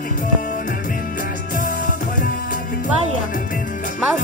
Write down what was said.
Vaya, más.